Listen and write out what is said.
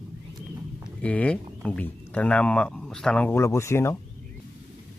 A B. তার নাম স্থানাঙ্কগুলো বসিয়ে নাও।